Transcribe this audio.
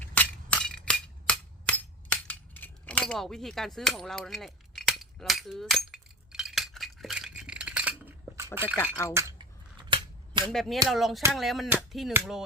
ก็มาบอกวิธีการซื้อของเรานั่นแหละ เราซื้อ ก็จะกะเอา เหมือนแบบนี้เราลองชั่งแล้วมันหนักที่1 โล